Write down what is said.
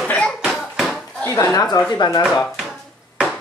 地板拿走，地板拿走。